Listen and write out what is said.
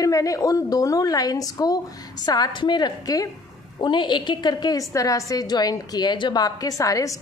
फिर मैंने उन दोनों लाइंस को साथ में रख के उन्हें एक एक करके इस तरह से जॉइंट किया है। जब आपके सारे